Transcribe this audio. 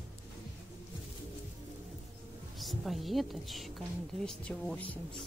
С пайеточками 280.